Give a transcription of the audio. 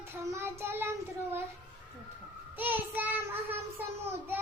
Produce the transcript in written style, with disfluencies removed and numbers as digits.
પ્રથમચलं ધ્રુવ તેષામહં સમુદ.